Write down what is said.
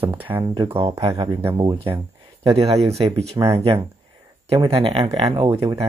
សំខាន់ឬក៏ paragraph យើងតែមូលអញ្ចឹងចុះទៀតថាយើងសេពីឆ្មាអញ្ចឹងអញ្ចឹងវាថាអ្នកអានក៏អានអូអញ្ចឹងវាថា។